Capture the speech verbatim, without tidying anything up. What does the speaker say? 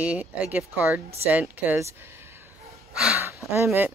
A gift card sent, 'cause I'm at